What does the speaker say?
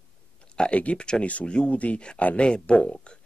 A Egipćani su ljudi, a ne Bog.